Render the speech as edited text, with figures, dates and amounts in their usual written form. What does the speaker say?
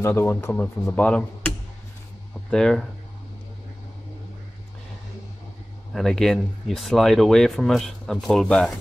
Another one coming from the bottom up there. And again, you slide away from it and pull back.